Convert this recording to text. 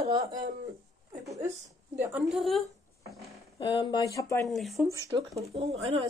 Wo ist der andere? Weil ich habe eigentlich 5 Stück und irgendeiner